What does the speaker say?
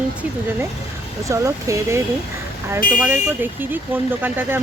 নিচ্ছি দুজনে। তো চলো খেয়ে দিয়ে নিই, আর তোমাদেরকেও দেখিয়ে দিই কোন দোকানটাতে।